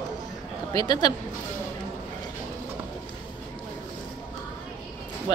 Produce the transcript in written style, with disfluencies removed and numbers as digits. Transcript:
Tapi tetap.